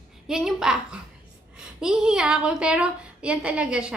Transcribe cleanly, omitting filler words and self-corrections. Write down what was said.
Yan yung paa ko. Nahihiya ako, pero yan talaga siya.